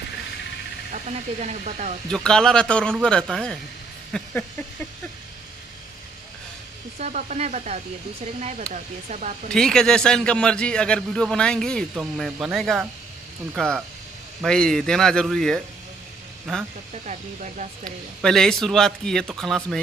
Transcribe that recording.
अपना के जाने के बताओ। जो काला रहता है और रणुआ रहता है। सब अपना बताती है, दूसरे के नहीं बताती है, सब अपन। ठीक है, जैसा इनका मर्जी, अगर वीडियो बनाएंगी तो मैं बनेगा उनका, भाई देना जरूरी है। हाँ, कब तक आदमी बर्दाश्त करेगा? पहले ही शुरुआत की है तो खलास में।